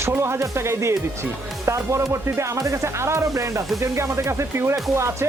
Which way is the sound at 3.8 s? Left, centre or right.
Right.